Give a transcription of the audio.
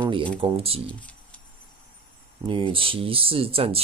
联攻击。女骑士战。